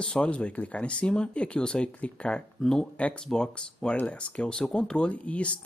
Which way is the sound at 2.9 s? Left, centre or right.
Left.